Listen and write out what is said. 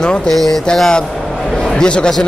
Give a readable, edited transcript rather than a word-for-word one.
¿No? Te haga 10 ocasiones.